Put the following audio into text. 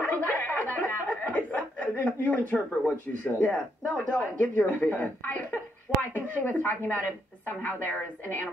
Well, that's all that matters. And you interpret what she said. Yeah. No, don't. Give your opinion. I think she was talking about if somehow there's an animal.